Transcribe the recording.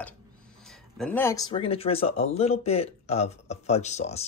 Then next, we're going to drizzle a little bit of a fudge sauce.